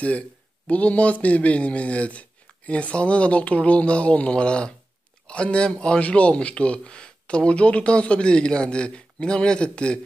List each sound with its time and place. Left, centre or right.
0.7 s a man's voice: left